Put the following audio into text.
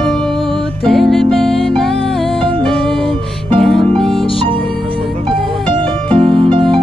Тел беләнен йәм.